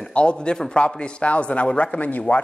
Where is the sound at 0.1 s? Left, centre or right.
Left.